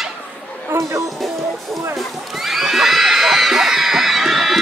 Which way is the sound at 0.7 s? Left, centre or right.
Right.